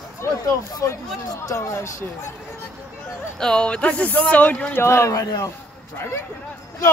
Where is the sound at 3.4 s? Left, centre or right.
Centre.